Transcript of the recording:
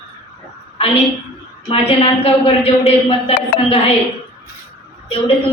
आणि माझे नांदगावकर जेवढे मतदारसंघ आहेत तेवढे.